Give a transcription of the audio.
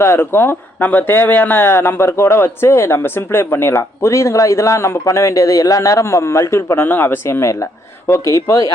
இருக்கும். நம்ம தேவையான நம்பர் கூட வச்சு நம்ம சிம்ப்ளை பண்ணிடலாம். புரியுதுங்களா? இதெல்லாம் நம்ம பண்ண வேண்டியது. எல்லா நேரம் மல்டிபிள் பண்ணணும் அவசியமே இல்லை. ஓகே, இப்போ.